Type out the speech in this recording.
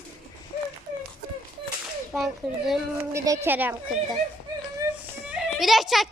Ben kırdım. Bir de Kerem kırdı. Bir de çak.